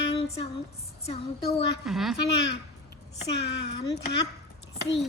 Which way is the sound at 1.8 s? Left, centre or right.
Centre.